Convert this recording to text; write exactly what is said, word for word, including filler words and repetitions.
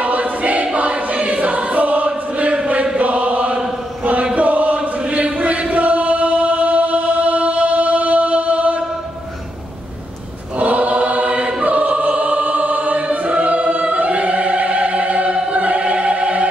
Going to meet my Jesus. Going to live with God. I'm going to live with God. I'm going to live with